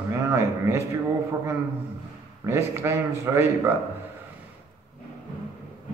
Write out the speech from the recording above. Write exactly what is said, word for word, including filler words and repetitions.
I mean, like, most people fucking, most crimes, right, but.